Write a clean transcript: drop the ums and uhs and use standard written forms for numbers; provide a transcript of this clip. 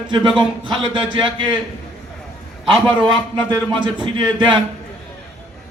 বেগম খালেদা জিয়াকে আবারও আপনাদের মাঝে ফিরিয়ে দেন।